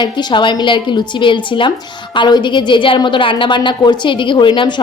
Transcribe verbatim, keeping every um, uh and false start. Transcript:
আর কি সবাই মিলে আর কি লুচি বেলছিলাম। আর ওইদিকে যে যার মতো রান্না বান্না করছে, এদিকে হরিনাম।